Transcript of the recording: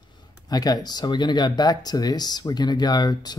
Okay, so we're going to go back to this. We're going to go to